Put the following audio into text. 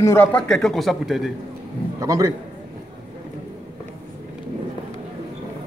N'auras pas quelqu'un comme ça pour t'aider. Tu as compris?